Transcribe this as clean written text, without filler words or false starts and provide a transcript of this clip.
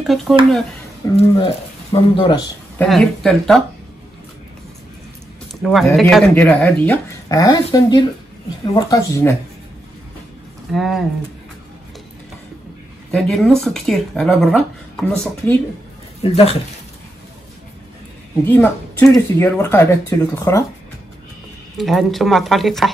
كتكون ما مدوراش. تندير الثالثة هذه كنديرها عادية، عاد تندير الورقة في الجناب. تندير النص كثير على برا، النص قليل لداخل. ديما الثلث ديال الورقة على الثلث الأخرى. ها أنتم طريقه.